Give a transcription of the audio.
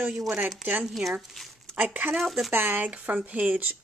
Show you what I've done here. I cut out the bag from page